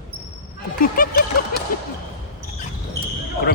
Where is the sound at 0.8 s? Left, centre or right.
Left.